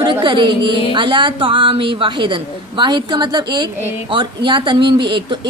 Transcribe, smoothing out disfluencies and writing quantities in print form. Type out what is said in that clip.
करेंगे। अला तुआमी वाहिदन, वाहिद का मतलब एक और यहाँ तनवीन भी एक, तो।